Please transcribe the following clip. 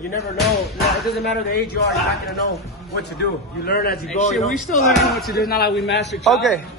You never know. No, it doesn't matter the age you are, you're not going to know what to do. You learn as you go. Shit, we still learning what to do. It's not like we mastered. Okay.